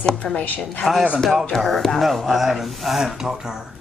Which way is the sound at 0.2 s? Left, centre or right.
Left.